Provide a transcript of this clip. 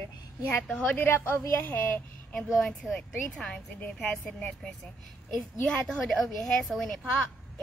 You have to hold it up over your head and blow into it 3 times and then pass it to the next person. You have to hold it over your head so when it pops,